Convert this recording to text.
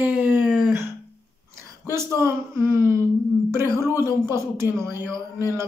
E questo preclude un po' tutti noi. Io nella